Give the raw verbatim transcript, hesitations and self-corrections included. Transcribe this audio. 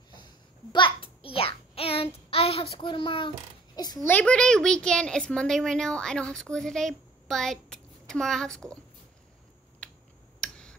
But yeah, and I have school tomorrow. It's Labor Day weekend. It's Monday right now. I don't have school today, but tomorrow I have school.